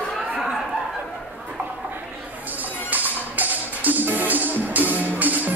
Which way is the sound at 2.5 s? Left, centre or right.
Right.